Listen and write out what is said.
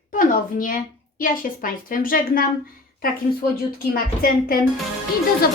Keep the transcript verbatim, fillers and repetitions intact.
Ponownie ja się z Państwem żegnam takim słodziutkim akcentem i do zobaczenia.